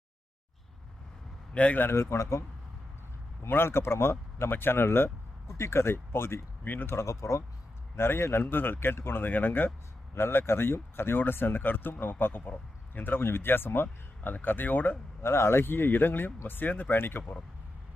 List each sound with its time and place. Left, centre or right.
1.5 s a man's voice: left
1.8 s a man's voice: left
3.4 s speech: left
6.9 s speech: left
7.9 s speech: left
15.2 s speech: left